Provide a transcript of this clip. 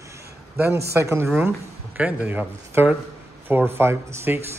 Then second room, okay, then you have third, 4, 5, 6.